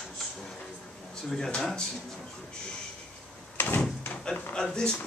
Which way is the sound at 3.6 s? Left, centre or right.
Left.